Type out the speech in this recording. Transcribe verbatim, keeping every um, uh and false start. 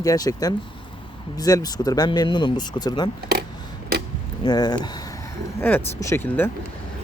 Gerçekten güzel bir scooter. Ben memnunum bu scooter'dan. Ee, evet bu şekilde.